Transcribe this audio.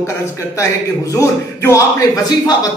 अर्ज करता है कि हुजूर जो आपने वजीफा।